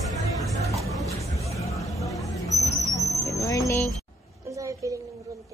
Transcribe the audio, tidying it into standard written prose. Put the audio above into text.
Good morning. Unsa may feeling ng ron?